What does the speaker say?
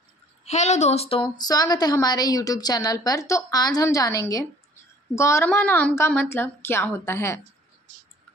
Hello दोस्तों, स्वागत है हमारे YouTube channel पर। तो आज हम जानेंगे गौरमा नाम का मतलब क्या होता है।